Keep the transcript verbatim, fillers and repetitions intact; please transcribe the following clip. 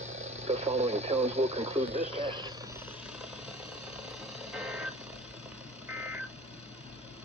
The following tones will conclude this test.